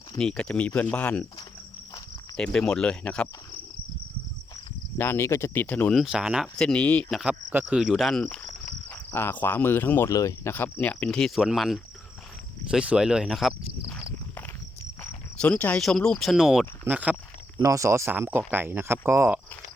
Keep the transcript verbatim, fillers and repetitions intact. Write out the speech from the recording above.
นี่ก็จะมีเพื่อนบ้าน เต็มไปหมดเลยนะครับ ด้านนี้ก็จะติดถนนสาธารณะเส้นนี้นะครับ ก็คืออยู่ด้าน อ่าขวามือทั้งหมดเลยนะครับ เนี่ยเป็นที่สวนมัน สวยๆเลยนะครับ สนใจชมรูปโฉนดนะครับนสสามกไก่นะครับ ก็